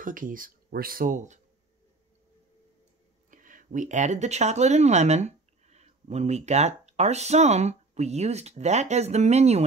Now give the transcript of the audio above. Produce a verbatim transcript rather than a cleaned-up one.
Cookies were sold. We added the chocolate and lemon. When we got our sum, we used that as the minuend.